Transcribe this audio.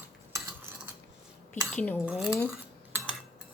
พริกขี้หนู